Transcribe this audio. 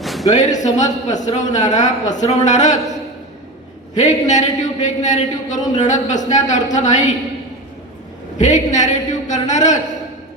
गैरसमज पसरवणारा पसरवणारच. Fake narrative, fake narrative करून रडत बसण्यात अर्थ नाही. फेक नॅरेटिव्ह करणारच.